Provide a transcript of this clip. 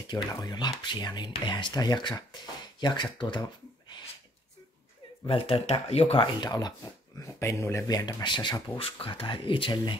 Joilla on jo lapsia, niin eihän sitä jaksa välttämättä joka ilta olla pennuille vientämässä sapuskaa tai itselleen.